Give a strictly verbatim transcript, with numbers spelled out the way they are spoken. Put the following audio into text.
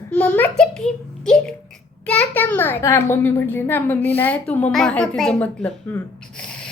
Mamma ते fifty क्या मत. हा, मम्मी म्हटली ना, मम्मी नाही, तू मम्मा आहे तिचं मतलब. हम्म.